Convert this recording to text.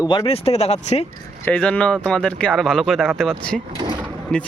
Overbridge থেকে দেখাচ্ছি, সেই জন্য তোমাদেরকে আরো ভালো করে দেখাতে পাচ্ছি। নিচে।